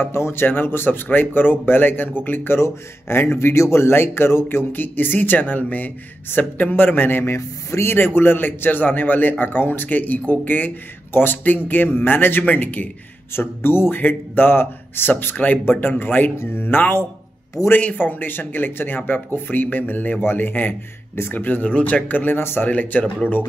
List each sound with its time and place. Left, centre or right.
0.0 s a man's voice: left
7.2 s speech: left
7.9 s a man's voice: left
13.4 s a man's voice: left
15.6 s a man's voice: left
17.6 s speech: centre
17.9 s a man's voice: left
21.6 s a man's voice: left
22.7 s a man's voice: left